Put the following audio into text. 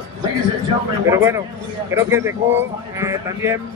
Pero bueno, creo que dejó también.